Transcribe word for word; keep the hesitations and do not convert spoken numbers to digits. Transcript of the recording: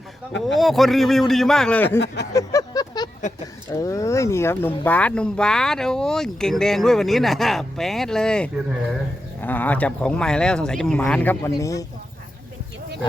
โอ้คนรีวิวดีมากเลย เอ้ยนี่ครับหนุ่มบาสหนุ่มบาสโอ้ยเก่งแดงด้วยวันนี้นะแป๊ดเลย อ่าจับของใหม่แล้วสงสัยจะหมานครับวันนี้